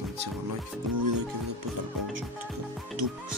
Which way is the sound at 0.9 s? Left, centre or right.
Right.